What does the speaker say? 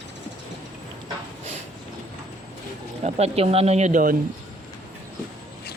Dapat yung ano nyo doon,